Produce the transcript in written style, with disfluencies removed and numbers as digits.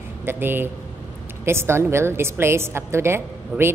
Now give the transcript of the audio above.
that the piston will displace up to the red.